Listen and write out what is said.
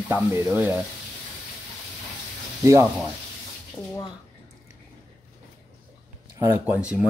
担袂落啊！你敢有看？有啊。啊来关心。